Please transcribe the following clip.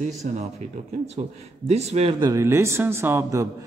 Of it. Okay, so these were the relations of the